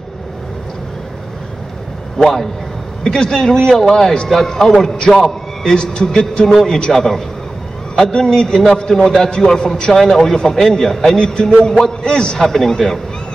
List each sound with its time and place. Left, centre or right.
2.1 s a man's voice: centre
6.4 s a man's voice: centre
12.4 s a man's voice: centre